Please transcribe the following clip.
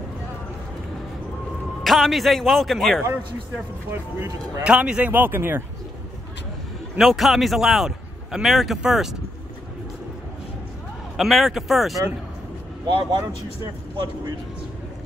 Commies ain't welcome here. Why don't you stand for the Pledge of Allegiance, bro? Commies ain't welcome here. No commies allowed. America first. America first. America. Why don't you stand for the Pledge of Allegiance?